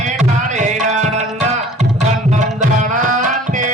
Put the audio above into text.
நானே நானண்ணா தன்னம் தானே.